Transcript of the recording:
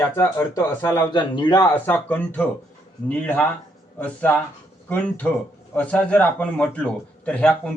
याचा अर्थ असा लावजा, निळा असा कंठ, निळा असा कंठ असा जर आपण म्हटलो तर ह्या कोणत्या?